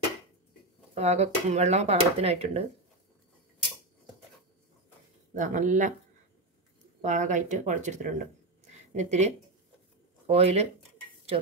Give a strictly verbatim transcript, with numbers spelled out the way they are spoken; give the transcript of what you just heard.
പാക വെള്ളം പാകത്തിനായിട്ടുണ്ട്. ഇതാ നല്ല പാകമായിട്ട് കുഴച്ചെടുത്തിട്ടുണ്ട്. ഇനി ഇത്തിരി ഓയിൽ.